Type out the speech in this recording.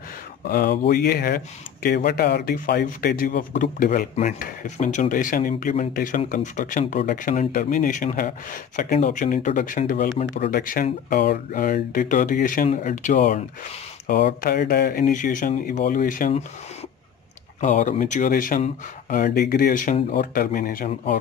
वो ये है कि what are the 5 stages of group development. इसमें generation, implementation, construction, production and termination है। Second option introduction, development, production और डिटोरिएशन, एडजॉर्न। और थर्ड है इनिशिएशन, इवॉल्यूशन और मैच्योरेशन, डिग्रेडेशन और टर्मिनेशन। और